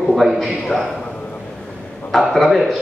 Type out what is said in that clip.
Va in città. Attraverso.